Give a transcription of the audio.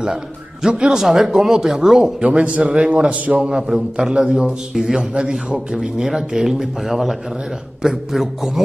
Yo quiero saber cómo te habló. Yo me encerré en oración a preguntarle a Dios y Dios me dijo que viniera, que Él me pagaba la carrera. Pero ¿cómo?